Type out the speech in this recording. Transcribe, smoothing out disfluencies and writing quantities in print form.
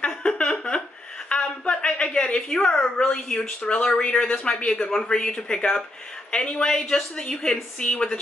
But again, if you are a really huge thriller reader, this might be a good one for you to pick up anyway, just so that you can see what the